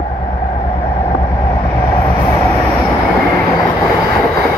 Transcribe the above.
(no speech)